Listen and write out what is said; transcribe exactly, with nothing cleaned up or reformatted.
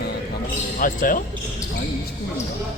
아, 진짜요? 아니, 이십구 일인가?